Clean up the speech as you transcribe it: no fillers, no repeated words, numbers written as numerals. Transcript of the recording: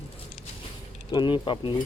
ตัวนี้ปรับนี้